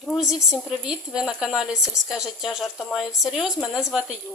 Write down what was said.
Друзі, всім привіт! Ви на каналі "Сільське життя жартома і всерйоз". Мене звати Юля.